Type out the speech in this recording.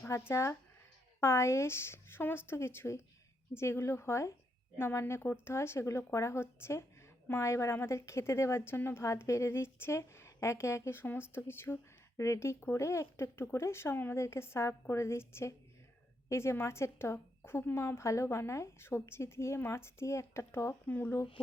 ভাজা, পায়েস, সমস্ত কিছুই যেগুলো হয় নবান্নে করতে হয় সেগুলো করা হচ্ছে। মা এবার আমাদের খেতে দেওয়ার জন্য ভাত বেড়ে দিচ্ছে। একে একে সমস্ত কিছু রেডি করে একটু একটু করে সব আমাদেরকে সার্ভ করে দিচ্ছে। এই যে মাছের টক, খুব মা ভালো বানায়, সবজি দিয়ে মাছ দিয়ে একটা টক, মূলো।